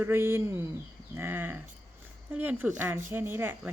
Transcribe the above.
รินทร์นะ นักเรียนฝึกอ่านแค่นี้แหละ